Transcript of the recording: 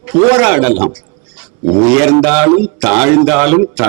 போராடலாம். உயர்ந்தாலும் தாழ்ந்தாலும்.